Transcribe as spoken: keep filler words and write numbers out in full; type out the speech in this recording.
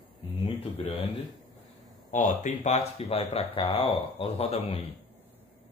Muito grande. Ó, tem parte que vai pra cá, ó, ó os rodamuinhos.